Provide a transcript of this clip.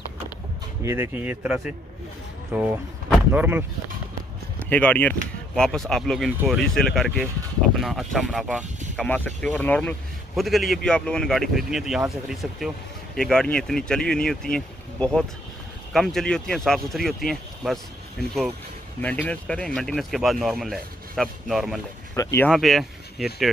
ये देखें, ये इस तरह से। तो नॉर्मल ये गाड़ियाँ वापस आप लोग इनको रीसेल करके अपना अच्छा मुनाफा कमा सकते हो। और नॉर्मल खुद के लिए भी आप लोगों ने गाड़ी ख़रीदनी है तो यहाँ से ख़रीद सकते हो। ये गाड़ियाँ इतनी चली हुई नहीं होती हैं, बहुत कम चली होती हैं, साफ़ सुथरी होती हैं। बस इनको मेंटेनेंस करें, मेंटेनेंस के बाद नॉर्मल है, सब नॉर्मल है। यहाँ पे है ये।